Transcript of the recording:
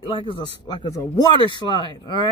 Like it's a water slide, all right?